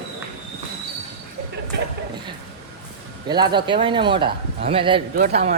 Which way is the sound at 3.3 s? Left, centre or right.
Centre.